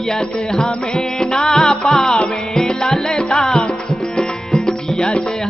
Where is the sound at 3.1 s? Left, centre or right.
Centre.